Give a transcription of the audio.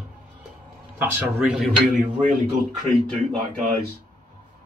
That's a really, really, really good Creed dupe, that, guys.